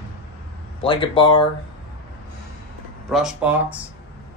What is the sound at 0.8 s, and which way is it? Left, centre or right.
Speech, centre.